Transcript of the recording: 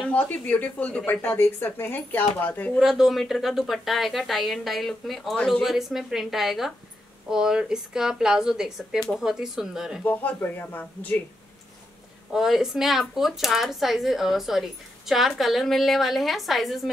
बहुत ही ब्यूटीफुल दुपट्टा देख सकते हैं, क्या बात है। पूरा 2 मीटर का दुपट्टा आएगा tie and die look में, ऑल ओवर इसमें प्रिंट आएगा। और इसका प्लाजो देख सकते हैं, बहुत ही सुंदर है। बहुत बढ़िया मैम जी। और इसमें आपको चार कलर मिलने वाले हैं, साइजेस।